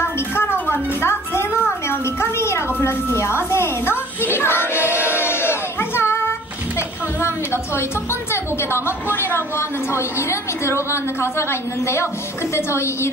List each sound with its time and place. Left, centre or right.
0.0 s music: left
1.6 s a sound: left
7.2 s a woman's voice: left